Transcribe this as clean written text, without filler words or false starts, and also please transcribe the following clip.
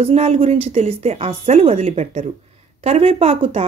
ప్రయోజనాల గురించి తెలిస్తే అస్సలు వదిలిపెట్టరు. కరివేపాకు.